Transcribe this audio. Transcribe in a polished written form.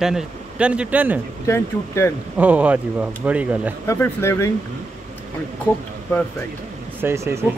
10 10 چ 10؟ 10 to 10. او واہ جی واہ، بڑی گل ہے۔ Perfect flavoring and cooked perfect. صحیح، صحیح، صحیح۔